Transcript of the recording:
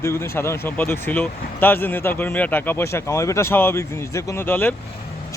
দীর্ঘদিন সাধারণ সম্পাদক ছিল, তার যে নেতাকর্মীরা টাকা পয়সা কামাইবে এটা স্বাভাবিক জিনিস। যে কোনো দলের।